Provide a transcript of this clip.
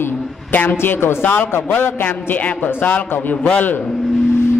កម្មជាកុសលក៏វិល កម្មជាអកុសលក៏វាវិល។